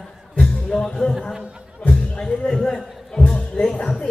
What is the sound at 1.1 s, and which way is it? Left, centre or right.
Chatter, centre.